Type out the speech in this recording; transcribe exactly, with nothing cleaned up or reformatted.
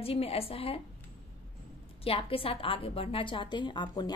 में ऐसा है कि आपके साथ आगे बढ़ना चाहते हैं, आपको न्याय।